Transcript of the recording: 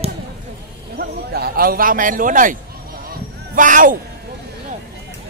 Vào men luôn này. Vào.